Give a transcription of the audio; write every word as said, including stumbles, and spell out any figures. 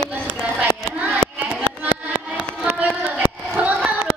ットしてください。よろしくお願いします。ということで、このタオル。